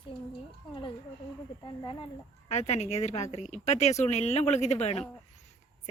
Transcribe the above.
செஞ்சு எங்களுக்கு ஒரு இதுக்கு தந்தால் நல்லா. அதுதான் நீங்கள் எதிர்பார்க்குறீங்க. இப்போத்தைய சூழ்நிலையில உங்களுக்கு இது வேணும்.